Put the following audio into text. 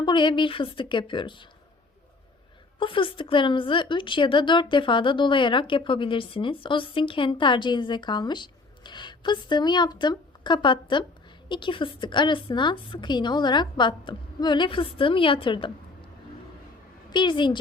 Buraya bir fıstık yapıyoruz. Bu fıstıklarımızı 3 ya da 4 defada dolayarak yapabilirsiniz. O sizin kendi tercihinize kalmış. Fıstığımı yaptım, kapattım. İki fıstık arasına sık iğne olarak battım. Böyle fıstığımı yatırdım. Bir zincir.